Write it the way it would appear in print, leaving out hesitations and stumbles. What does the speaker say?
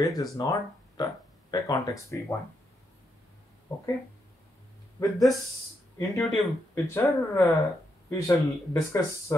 Is not a context-free one. Okay. With this intuitive picture, we shall discuss